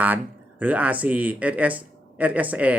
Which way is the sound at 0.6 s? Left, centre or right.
Centre.